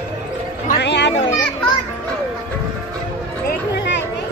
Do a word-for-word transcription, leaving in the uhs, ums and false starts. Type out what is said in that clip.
हाँ याद होएगा। देखने लायक है।